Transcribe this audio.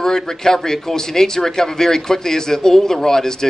Rude recovery, of course. He needs to recover very quickly, as all the riders do.